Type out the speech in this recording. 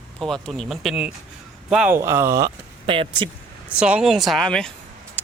เพราะว่าตัวนี้มันเป็น ว่าว82 องศาไหม